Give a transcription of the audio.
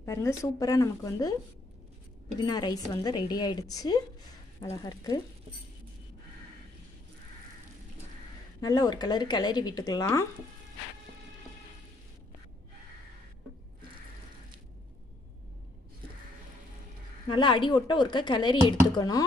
பாருங்கள், சூப்பராக நமக்கு வந்து புதினா ரைஸ் வந்து ரெடி ஆயிடுச்சு. அழகாக இருக்குது. நல்லா ஒரு கலரு கிளறி விட்டுக்கலாம். நல்லா அடி ஒட்ட ஒருக்க கிளறி எடுத்துக்கணும்.